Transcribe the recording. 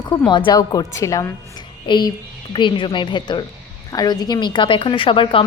খুব মজাও করছিলাম এই গ্রিন রুমের ভেতর। আর ওদিকে মেকআপ এখনও সবার।